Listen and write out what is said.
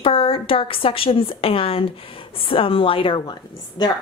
Dark sections and some lighter ones. There